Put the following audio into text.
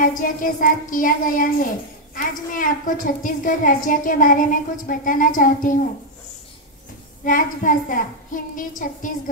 राज्य के साथ किया गया है। आज मैं आपको छत्तीसगढ़ राज्य के बारे में कुछ बताना चाहती हूँ। राजभाषा हिंदी छत्तीसगढ़।